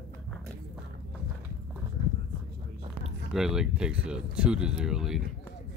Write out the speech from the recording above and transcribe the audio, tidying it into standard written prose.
Great Lake takes a 2-0 lead.